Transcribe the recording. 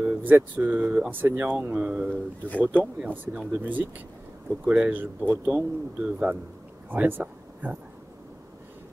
Vous êtes enseignant de breton et enseignant de musique au collège breton de Vannes. C'est bien ça?